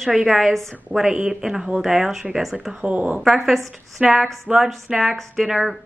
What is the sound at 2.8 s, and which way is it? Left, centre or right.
Speech, right.